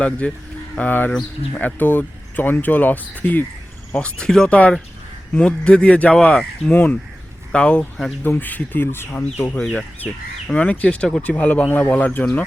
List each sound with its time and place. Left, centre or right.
0.0 s speech: centre
3.9 s speech: centre
4.4 s speech: left
8.4 s speech: left